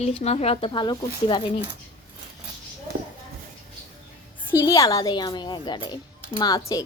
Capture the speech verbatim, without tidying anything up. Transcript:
ইলিশ মাছ অত ভালো করতে পারিনি, ছিলি আলাদাই আমি এগারে মাছে।